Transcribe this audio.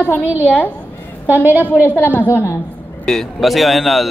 Famílies també deforesta l'Amazones. Sí, bàsicament.